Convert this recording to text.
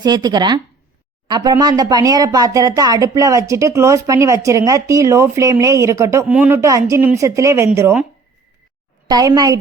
சேர்த்துக்கிறேன். அப்புறமா அந்த பணியார பாத்திரத்தை அடுப்பில் வச்சுட்டு க்ளோஸ் பண்ணி வச்சுருங்க. தீ லோ ஃப்ளேம்லேயே இருக்கட்டும். 3 to 5 நிமிஷத்துலேயே வெந்துடும். டைம் ஆகிட்டு.